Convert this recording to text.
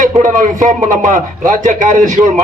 ಕೂಡ ನಾವು ಇನ್ಫಾರ್ಮ್ ನಮ್ಮ ರಾಜ್ಯ ಕಾರ್ಯದರ್ಶಿಗಳು.